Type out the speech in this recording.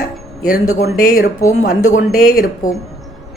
இருந்து கொண்டே இருப்போம், வந்து கொண்டே இருப்போம்.